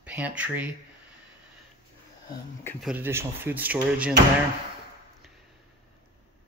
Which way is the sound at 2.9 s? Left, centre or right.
Centre.